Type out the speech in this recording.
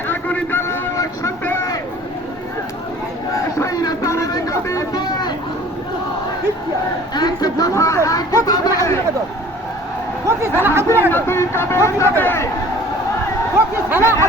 আগুন জ্বালাও একসাথে, স্বৈরাচারের গদিতে। এক দফা এক দাবি, হাসিনা তুই কবে যাবে?